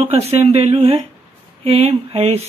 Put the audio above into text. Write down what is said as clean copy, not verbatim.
का same value है MIC।